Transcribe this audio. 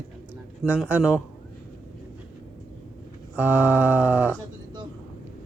Ng ano.